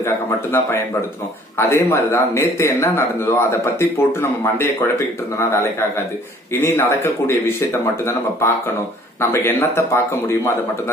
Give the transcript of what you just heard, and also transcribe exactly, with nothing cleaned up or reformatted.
மட்டும்தான் பயன்படுத்தணும். அதே மாதிரிதான் நேத்து என்ன நடந்ததோ அதை பத்தி போட்டு நம்ம மண்டையை குழப்பிக்கிட்டு இருந்தோம்னா வேலைக்காகாது. இனி நடக்கக்கூடிய விஷயத்த மட்டும்தான் நம்ம பார்க்கணும். நம்ம என்னத்தை பார்க்க முடியுமோ அதை மட்டும்தான்.